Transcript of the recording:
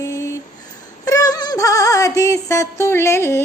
రంభాది సతులెల్ల.